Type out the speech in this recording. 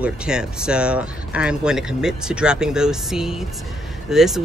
Temp. So I'm going to commit to dropping those seeds this